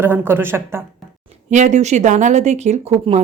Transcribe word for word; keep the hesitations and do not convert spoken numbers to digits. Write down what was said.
ग्रहण करू शकता. या दिवशी दानाला देखील खूप महत्त्व.